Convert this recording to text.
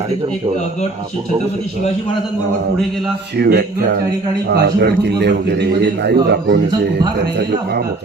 एक गट छत्रपती शिवाजी महाराजांबरोबर पुढे गेला, एक गट त्या ठिकाणी गड किल्ले वगैरे हे लाईव्ह दाखवण्याचे त्यांचा जो काम होता.